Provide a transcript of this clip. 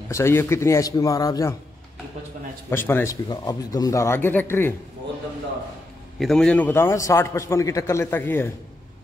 अच्छा, ये कितनी HP मारा आप जहाँ? ये 55 HP। 55 HP का। अब दमदार आ गया ट्रैक्टर ये? बहुत दमदार। ये तो मुझे नहीं पता, मैं 60-55 की टक्कर लेता की है।